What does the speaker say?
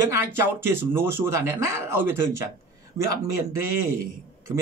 យើងអាចចោទជាសំណួរសួរថាអ្នកណាឲ្យវាធ្វើអញ្ចឹងវាអត់មានទេ។